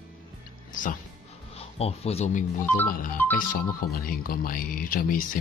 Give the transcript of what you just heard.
Xong. Ồ, vừa rồi mình vừa giúp bạn là cách xóa mật khẩu màn hình của máy Realme.